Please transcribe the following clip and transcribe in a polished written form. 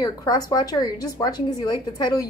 You're a cross watcher or you're just watching because you like the title,